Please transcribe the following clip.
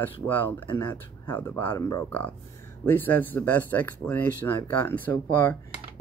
Weld, and that's how the bottom broke off. At least that's the best explanation I've gotten so far.